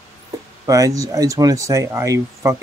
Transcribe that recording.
But I just want to say I fucking.